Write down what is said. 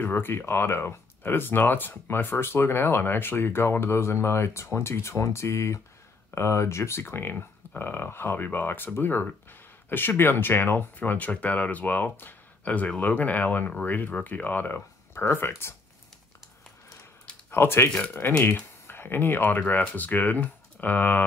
Rookie auto. That is not my first Logan Allen. I actually got one of those in my 2020 Gypsy Queen hobby box. I believe that should be on the channel if you want to check that out as well. That is a Logan Allen rated rookie auto. Perfect. I'll take it. Any autograph is good.